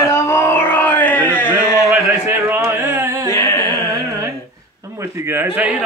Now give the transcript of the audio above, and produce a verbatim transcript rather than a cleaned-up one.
I'm all right. Bit of all right. Did I say it wrong? Yeah, yeah, yeah. yeah, all right. I'm with you guys. I, you know.